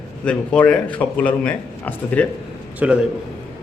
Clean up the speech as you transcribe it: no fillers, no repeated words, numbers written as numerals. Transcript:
যাইব, পরে সবগুলা রুমে আস্তে ধীরে চলে যাইব।